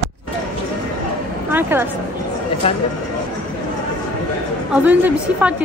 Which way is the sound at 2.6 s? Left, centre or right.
Centre.